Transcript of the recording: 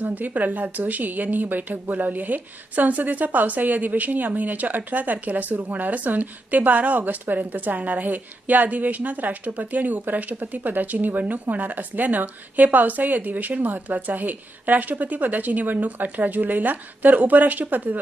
मंत्री प्रल्हाद जोशी यांनी ही बैठक बोलावली आहे. संसदेचं पावसाळी अधिवेशन या महिन्याच्या 18 तारखेला सुरू होणार असून ते 12 ऑगस्टपर्यंत चालणार आहे. या अधिवेशनात राष्ट्रपती आणि उपराष्ट्रपती पदाची निवडणूक होणार असल्यानं हे पावसाळी अधिवेशन महत्वाचं आहे. राष्ट्रपती पदाची निवडणूक 18 जुलैला तर उपराष्ट्रपती.